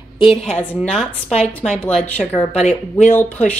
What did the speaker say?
It has not spiked my blood sugar, but it will push